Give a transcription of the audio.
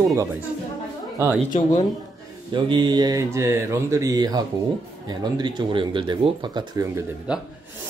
이쪽으로 가봐야지. 아, 이쪽은 여기에 이제 laundry하고, 예, laundry 쪽으로 연결되고 바깥으로 연결됩니다.